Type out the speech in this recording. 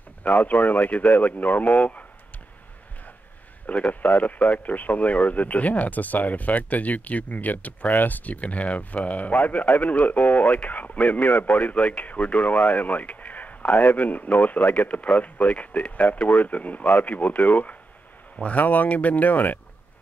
And I was wondering, like, is that like normal? As like a side effect or something, or is it just? Yeah, it's a side effect that you can get depressed. You can have. Well, I haven't really. Well, like me and my buddies, like we're doing a lot, and like I haven't noticed that I get depressed like afterwards, and a lot of people do. Well, how long you been doing it?